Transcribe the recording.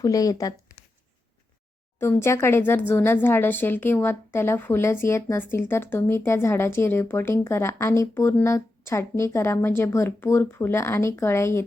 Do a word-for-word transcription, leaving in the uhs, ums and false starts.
फुले येतात. तुमच्याकडे जर जुनं झाड असेल किंवा त्याला फुलंच येत नसतील तर तुम्ही त्या झाडाची रिपोर्टिंग करा आणि पूर्ण छाटणी करा, म्हणजे भरपूर फुलं आणि कळ्या येतील.